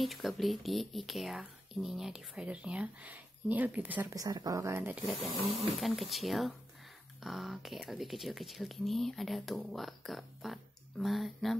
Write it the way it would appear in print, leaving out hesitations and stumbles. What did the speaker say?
Ini juga beli di IKEA, ininya dividernya. Ini lebih besar-besar. Kalau kalian tadi lihat yang ini kan kecil. Oke, lebih kecil-kecil gini. Ada 2, 4, 5, 6,